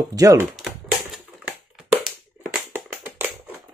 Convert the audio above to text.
Jalu.